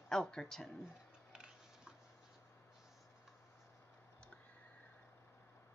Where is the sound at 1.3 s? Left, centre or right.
Centre.